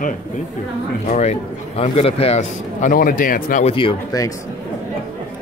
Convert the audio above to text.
Hi, thank you. All right, I'm going to pass. I don't want to dance, not with you. Thanks.